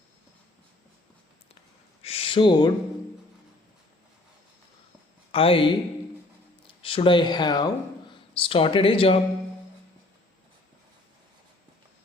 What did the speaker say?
Should I have started a job?